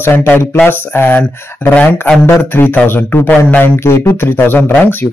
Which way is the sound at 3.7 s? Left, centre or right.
Left.